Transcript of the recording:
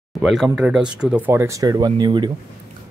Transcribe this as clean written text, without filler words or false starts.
Welcome traders to the Forex Trade One new video.